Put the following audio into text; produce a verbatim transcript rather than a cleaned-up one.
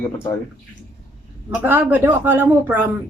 Pa tayo. Mag-aaga daw, akala mo from.